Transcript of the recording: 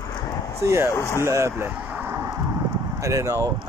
So yeah, it was lovely. And then